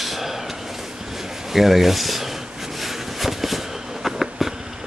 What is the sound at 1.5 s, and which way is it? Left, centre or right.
Speech, centre.